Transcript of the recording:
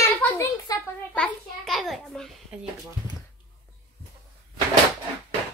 Pozynksa, poczekajcie. Kogo ja mam? Enigma.